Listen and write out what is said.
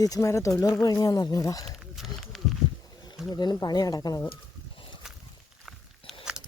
ചേച്ചിമാരെ തൊഴിലുറപ്പ് കഴിഞ്ഞാന്ന് അറിഞ്ഞൂടാ, എവിടെയും പണി നടക്കണത്.